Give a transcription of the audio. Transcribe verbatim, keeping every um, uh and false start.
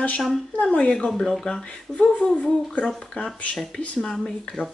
Zapraszam na mojego bloga w w w kropka przepis mamy kropka.